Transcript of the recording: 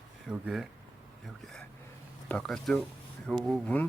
요게 바깥쪽 요 부분.